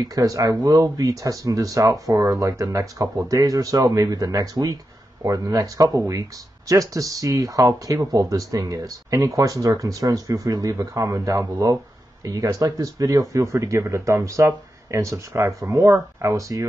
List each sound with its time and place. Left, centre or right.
0.1 s speech: right